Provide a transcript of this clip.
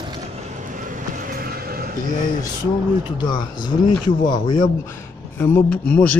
Я її всовую туди. Зверніть увагу, я може.